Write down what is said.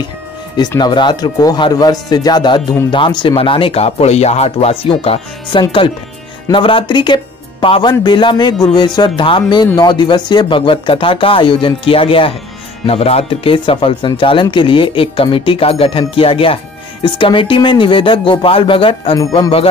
है। इस नवरात्र को हर वर्ष से ज्यादा धूमधाम से मनाने का पोड़ैयाहाट वासियों का संकल्प है। नवरात्रि के पावन बेला में गुरुवेश्वर धाम में 9 दिवसीय भगवत कथा का आयोजन किया गया है। नवरात्र के सफल संचालन के लिए एक कमेटी का गठन किया गया है। इस कमेटी में निवेदक गोपाल भगत, अनुपम भगत।